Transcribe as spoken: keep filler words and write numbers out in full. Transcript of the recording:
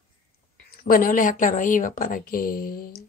Bueno, yo les aclaro ahí, va, para que